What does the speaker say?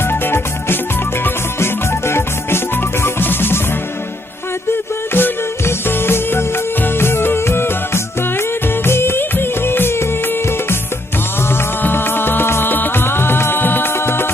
හද බඳුන ඉතිරේ ගයන ගී මිහිරේ.